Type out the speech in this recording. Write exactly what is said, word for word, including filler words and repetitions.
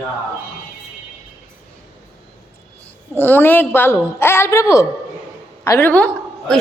অনেক ভালো। এই আলবি বাবু, আলবি বাবু। ওই।